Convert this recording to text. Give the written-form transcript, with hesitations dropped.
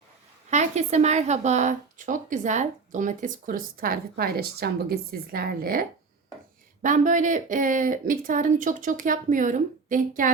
Herkese merhaba. Çok güzel domates kurusu tarifi paylaşacağım bugün sizlerle. Ben böyle miktarını çok çok yapmıyorum. Denk